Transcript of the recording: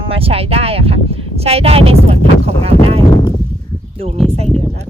มาใช้ได้อะค่ะ ใช้ได้ในสวนผักของเราได้ ดูมีไส้เดือนนะ